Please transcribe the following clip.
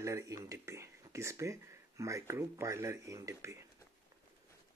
End पे। किस पे? माइक्रोपाइलर इंड पे।